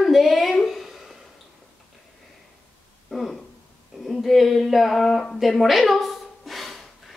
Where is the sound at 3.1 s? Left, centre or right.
Centre.